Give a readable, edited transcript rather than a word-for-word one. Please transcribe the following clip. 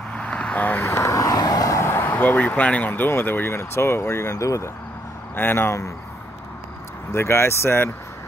What were you planning on doing with it? Were you going to tow it? What are you going to do with it? And the guy said,